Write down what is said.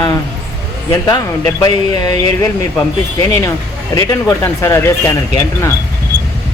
ఎంత 77,000 మీరు పంపిస్తే నేను రిటర్న్ కొడతాను సార్ అదే స్కానర్కి అంటున్నా.